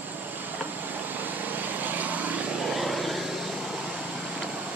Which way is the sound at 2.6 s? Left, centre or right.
Centre.